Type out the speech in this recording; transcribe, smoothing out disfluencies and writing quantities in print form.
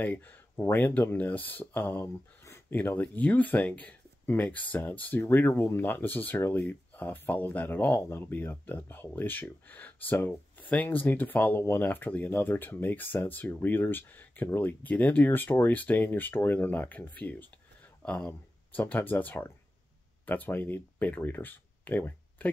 A randomness, that you think makes sense, your reader will not necessarily follow that at all. And that'll be a whole issue. So things need to follow one after the another to make sense so your readers can really get into your story, stay in your story, and they're not confused. Sometimes that's hard. That's why you need beta readers. Anyway, take